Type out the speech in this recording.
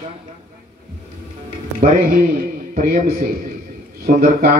बड़े ही प्रेम से सुंदरकांड।